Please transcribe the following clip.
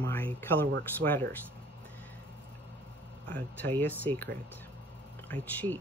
My colorwork sweaters. I'll tell you a secret. I cheat.